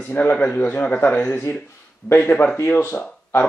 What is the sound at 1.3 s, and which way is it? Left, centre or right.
A man's voice, left.